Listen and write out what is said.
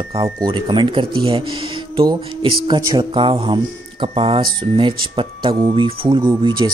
छिड़काव को रिकमेंड करती है। तो इसका छिड़काव हम कपास, मिर्च, पत्ता गोभी, फूल गोभी जैसे।